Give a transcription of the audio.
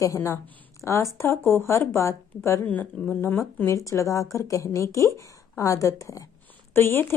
कहना। आस्था को हर बात पर नमक मिर्च लगाकर कहने की आदत है। तो ये थे।